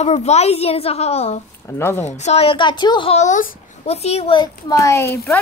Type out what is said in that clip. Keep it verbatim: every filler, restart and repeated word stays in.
Virizion is a holo. Another one. So I got two holos. We'll see what my brother.